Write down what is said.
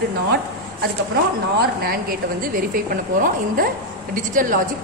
Not, அதுக்கப்புறம் நார், நேண்ட் கேட்டை வந்து வெரிஃபை பண்ண போகிறோம் இந்த டிஜிட்டல் லாஜிக்.